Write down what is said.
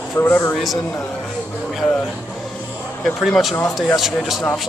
For whatever reason, we had pretty much an off day yesterday, just an optional.